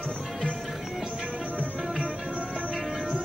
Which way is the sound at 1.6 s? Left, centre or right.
Right.